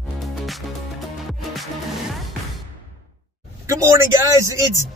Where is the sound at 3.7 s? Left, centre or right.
Centre.